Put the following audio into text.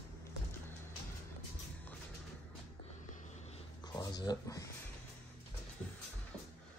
Closet.